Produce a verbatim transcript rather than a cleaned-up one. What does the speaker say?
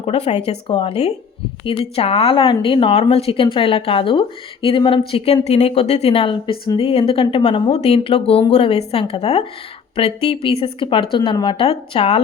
కూడా ఫ్రై చేసుకోవాలి. ఇది చాలా అండి, నార్మల్ చికెన్ ఫ్రైలా కాదు. ఇది మనం చికెన్ తినే కొద్దీ తినాలనిపిస్తుంది. ఎందుకంటే మనము దీంట్లో గోంగూర వేస్తాం కదా, ప్రతి పీసెస్కి పడుతుందనమాట. చాలా.